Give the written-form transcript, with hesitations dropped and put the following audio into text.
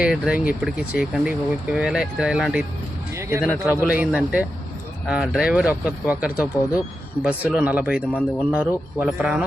Driving ఎప్పటికీ చేయకండి. ఒకవేళ ఇలాంటి ఏదైనా ట్రబుల్ అయ్యిందంటే డ్రైవర్ ఒక్కరితో పోదు, బస్సులో 45 మంది ఉన్నారు, వాళ్ళ ప్రాణం.